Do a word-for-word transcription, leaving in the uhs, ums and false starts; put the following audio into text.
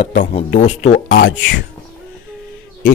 करता हूं। दोस्तों, आज।